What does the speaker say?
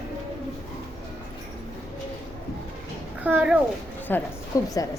ખરો. સરસ, ખૂબ સરસ.